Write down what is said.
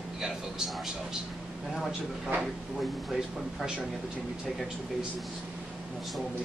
We got to focus on ourselves. And how much of it about the way you play is putting pressure on the other team? You take extra bases, stolen bases.